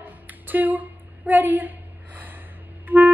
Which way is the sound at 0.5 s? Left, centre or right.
Right.